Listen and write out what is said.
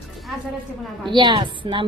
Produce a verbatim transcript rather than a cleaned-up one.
આ સરસ છે પણ આ. યસ.